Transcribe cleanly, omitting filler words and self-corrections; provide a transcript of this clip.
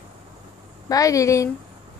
Bye, Lilin.